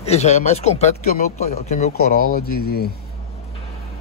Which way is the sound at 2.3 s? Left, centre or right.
Left.